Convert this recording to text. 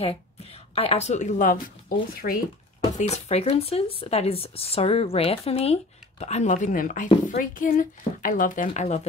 Okay, I absolutely love all three of these fragrances. That is so rare for me, but I'm loving them. I love them. I love them.